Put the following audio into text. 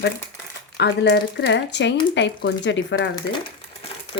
But அதில் இருக்கிற chain type கொஞ்சம் டிஃபர் ஆகுது. ஸோ